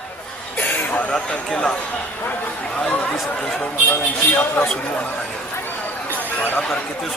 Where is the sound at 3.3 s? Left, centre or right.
Centre.